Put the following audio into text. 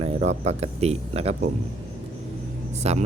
ในรอบปกตินะครับผม สำ